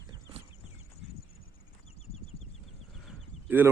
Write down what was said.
இதில்.